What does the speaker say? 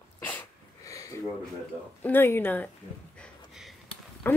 I'm going to bed now. No, you're not. Yeah.